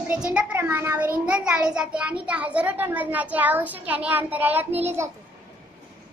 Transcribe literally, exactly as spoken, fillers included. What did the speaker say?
प्रचंड प्रमाणावर इंधन जाळले जाते आणि त्या हजारो टन वजनाचे आवश्यक याने अंतराळात नेले जाते.